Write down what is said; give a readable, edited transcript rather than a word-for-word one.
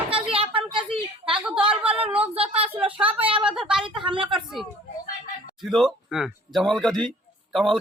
কাজী, আপন কাজী, দল বলের লোক যত আসলো সবাই আমাদের বাড়িতে হামলা করছে। ছিল হ্যাঁ। জামাল কাজী, কামাল।